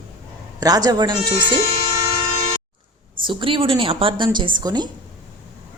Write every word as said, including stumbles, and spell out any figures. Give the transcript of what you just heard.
రాజవ్వడం చూసి సుగ్రీవుడిని అపార్థం చేసుకొని.